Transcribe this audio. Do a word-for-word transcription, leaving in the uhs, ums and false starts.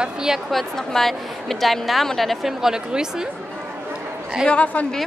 Vier kurz nochmal mit deinem Namen und deiner Filmrolle grüßen. Die Hörer von wem?